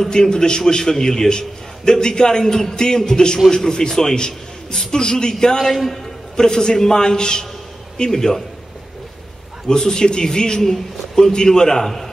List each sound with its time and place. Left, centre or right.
0.1 s a man's voice: left
5.6 s a man's voice: centre
6.3 s a man's voice: left
8.1 s a man's voice: centre
9.7 s a man's voice: left
10.6 s a man's voice: centre